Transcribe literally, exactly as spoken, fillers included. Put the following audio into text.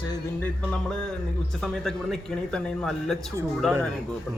പക്ഷേ ഇതിന്റെ ഇപ്പം നമ്മൾ ഉച്ച സമയത്തൊക്കെ ഇവിടെ നിൽക്കണമെങ്കിൽ തന്നെ നല്ല ചൂടാണ് അനുഭവപ്പെടുന്നത്.